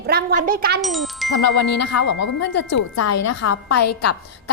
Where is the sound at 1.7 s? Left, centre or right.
Left.